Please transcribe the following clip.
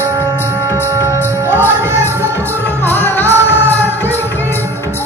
बोलिए सतगुरु महाराज की।